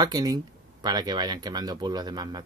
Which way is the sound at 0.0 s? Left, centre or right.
Centre.